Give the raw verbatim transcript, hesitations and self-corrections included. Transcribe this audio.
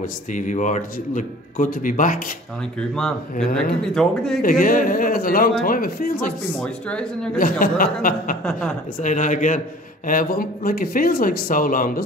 With Stevie Ward, look, good to be back. Johnny, good man. Good yeah. to be talking to you again. Yeah, yeah, it's a long time. It feels like must be moisturising. You're getting younger looking. Say that again. Uh, but like it feels like so long, doesn't